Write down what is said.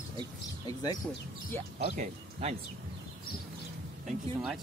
Exactly? Yeah. Okay, nice. Thank you so much.